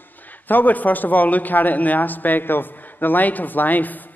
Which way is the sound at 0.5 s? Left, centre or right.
Left.